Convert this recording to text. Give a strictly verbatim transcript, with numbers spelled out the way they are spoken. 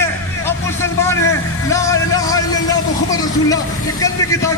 अब मुसलमान हैं, ला इलाहा इल्लल्लाह मुहम्मद रसूलुल्लाह, ये कलमे की।